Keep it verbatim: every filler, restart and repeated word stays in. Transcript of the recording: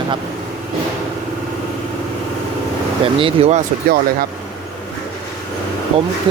นะครับ แบบนี้ถือว่าสุดยอดเลยครับ ผม